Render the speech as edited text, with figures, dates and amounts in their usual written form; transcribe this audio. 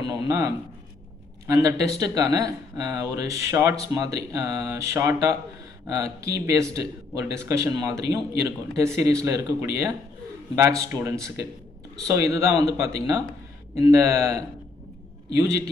பண்ணோம்னா அந்த டெஸ்ட்டுக்கான ஒரு ஷார்ட்ஸ் மாதிரி ஷார்ட்டாக கீ பேஸ்டு ஒரு டிஸ்கஷன் மாதிரியும் இருக்கும் டெஸ்ட் சீரீஸில் இருக்கக்கூடிய பேட்ச் ஸ்டூடெண்ட்ஸுக்கு. ஸோ இதுதான் வந்து பார்த்திங்கன்னா இந்த யூஜிடி.